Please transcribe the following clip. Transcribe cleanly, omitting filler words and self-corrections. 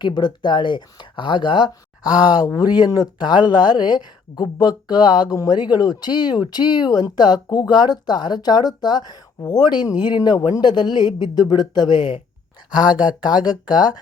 ಬಿಡುತ್ತಾಳೆ. ಆಗ ಆ ಉರಿಯನ್ನು ತಾಳಲಾರೆ ಗುಬ್ಬಕ್ಕ ಹಾಗೂ ಮರಿಗಳು ಚೀಯು ಚೀಯು ಅಂತ ಕೂಗಾಡುತ್ತಾ ಅರಚಾಡುತ್ತಾ ಓಡಿ ನೀರಿನ ಹೊಂಡದಲ್ಲಿ ಬಿದ್ದು ಬಿಡುತ್ತವೆ. ಆಗ ಕಾಗಕ್ಕ.